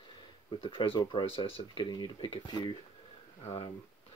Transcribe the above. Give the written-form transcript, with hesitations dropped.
With the Trezor process of getting you to pick a few.